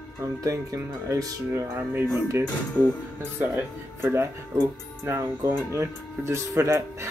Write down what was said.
I'm thinking extra I maybe did. Ooh, sorry for that. Ooh, now I'm going in for this for that.